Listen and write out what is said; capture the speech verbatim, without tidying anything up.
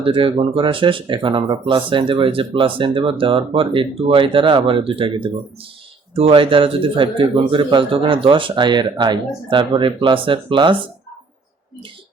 দুটাকে গুণ করা শেষ। এখন আমরা প্লাস সাইন দেবো। এই যে প্লাস সাইন দেবো, দেওয়ার পর এই টু I দ্বারা আবার এই দুইটাকে দেবো। টু I দ্বারা যদি ফাইভকে গুণ করে, পাঁচ দোকানে দশ, আই এর আই, তারপর এই প্লাসের প্লাস।